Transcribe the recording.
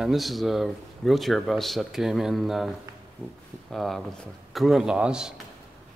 And this is a wheelchair bus that came in with coolant loss.